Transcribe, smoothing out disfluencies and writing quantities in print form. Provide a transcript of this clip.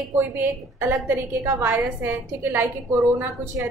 कोई भी एक अलग तरीके का वायरस है, ठीक है, लाइक कोरोना कुछ।